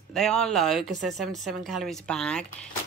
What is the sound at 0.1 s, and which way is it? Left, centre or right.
Speech, centre.